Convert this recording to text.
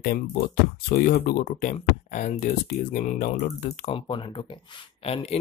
Temp both. So you have to go to temp and there's TSGaming download this component. Okay, and in